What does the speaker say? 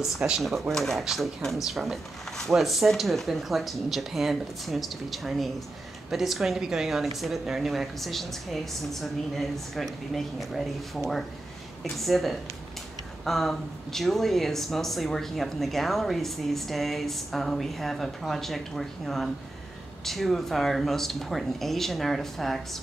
Discussion about where it actually comes from. It was said to have been collected in Japan, but it seems to be Chinese. But it's going to be going on exhibit in our new acquisitions case, and so Nina is going to be making it ready for exhibit. Julie is mostly working up in the galleries these days. We have a project working on two of our most important Asian artifacts.